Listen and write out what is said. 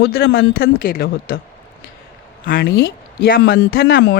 समुद्रमंथन केलं होतं आणि या मंथनामुळे.